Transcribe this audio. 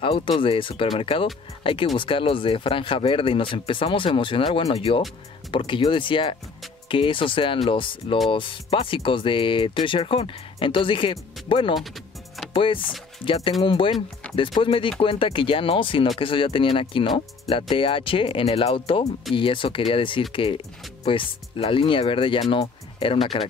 Autos de supermercado, hay que buscar los de franja verde, y nos empezamos a emocionar, bueno, yo, porque yo decía que esos eran los básicos de Treasure Hunt. Entonces dije, bueno, pues ya tengo un buen. Después me di cuenta que ya no, sino que esos ya tenían aquí, ¿no? La TH en el auto, y eso quería decir que pues la línea verde ya no era una característica.